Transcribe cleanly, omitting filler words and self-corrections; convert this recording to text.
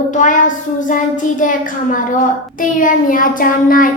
သွားရောက်စူးစမ်းကြည့်တဲ့အခါမှာတော့သစ်ရွက်များကြား၌